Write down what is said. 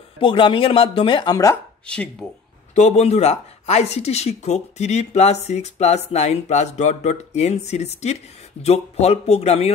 প্রোগ্রামিংয়ের মাধ্যমে আমরা শিখব। তো বন্ধুরা, আইসিটি শিক্ষক 3 + 6 + 9 + ... n সিরিজটির যোগফল প্রোগ্রামিংয়ের।